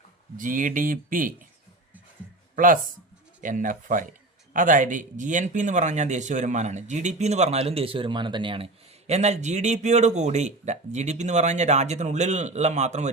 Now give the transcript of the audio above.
GDP plus NFI. അതായത് GNP എന്ന് പറഞ്ഞാൽ ദേശീയ വരുമാനമാണ്, GDP എന്ന് പറഞ്ഞാലും ദേശീയ വരുമാനം തന്നെയാണ്. എന്നാൽ GDPയോട് കൂടി, GDP എന്ന് പറഞ്ഞു കഴിഞ്ഞാൽ രാജ്യത്തിനുള്ളിലുള്ള മാത്രം.